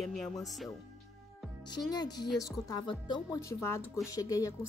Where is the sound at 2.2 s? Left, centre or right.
Centre.